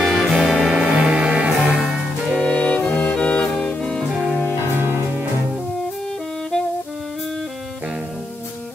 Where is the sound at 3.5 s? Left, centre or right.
Centre.